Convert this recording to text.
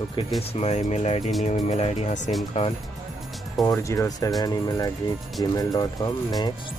Look at this, my email ID, new email ID Hasim Khan 407 email ID gmail.com. Next.